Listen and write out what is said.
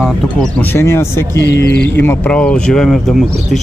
Тук отношения. Всеки има право, живеем в демократична.